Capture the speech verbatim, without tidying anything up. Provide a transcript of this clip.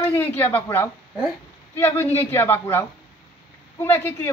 Viu ninguém criar Bacurau? Hã? Tu já viu ninguém criar Bacurau? Como é que cria?